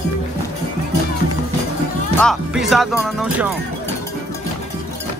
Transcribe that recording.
Ah, pisadona no chão.